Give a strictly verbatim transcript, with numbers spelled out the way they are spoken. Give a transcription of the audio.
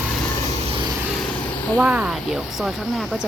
เพราะว่าเดี๋ยวซอยข้างหน้าก็จะ